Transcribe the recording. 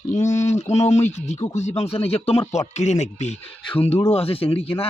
কোনো মুই দিকও খুঁজি পাংছে না, ইয়াক তো মোর পটকেরে নাগবে। সুন্দরও আছে চেংড়ি কেনা।